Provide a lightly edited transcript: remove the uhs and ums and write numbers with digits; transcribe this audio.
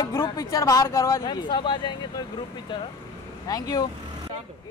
Group picture बाहर करवा दीजिए। सब आ जाएंगे तो एक group picture. Thank you.